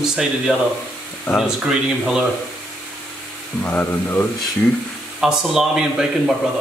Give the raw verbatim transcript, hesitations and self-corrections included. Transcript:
Say to the other when he was greeting him hello. I don't know. Shoot. Our salami and bacon, my brother.